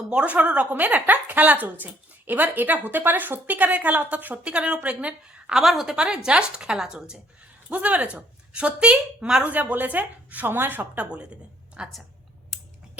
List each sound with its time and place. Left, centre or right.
0.1 s speech: right
5.5 s a woman's voice: centre
7.7 s speech: right
9.5 s speech: right